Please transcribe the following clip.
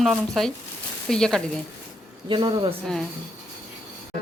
নরম চাই, তুই ইয়ে কাটি দে। ইয়ে নরম আছে। হ্যাঁ।